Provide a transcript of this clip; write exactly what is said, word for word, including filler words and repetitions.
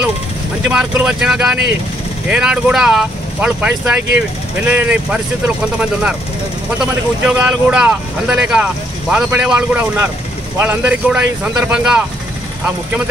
మంచి మార్కులు వచ్చినా కానీ ఏనాడు కూడా వాళ్ళు పై స్థాయికి వెళ్ళలేని పరిస్థితులు కొంతమంది ఉన్నారు. కొంతమందికి ఉద్యోగాలు కూడా అందలేక బాధపడే వాళ్ళు కూడా ఉన్నారు. వాళ్ళందరికీ కూడా ఈ సందర్భంగా ఆ ముఖ్యమంత్రి.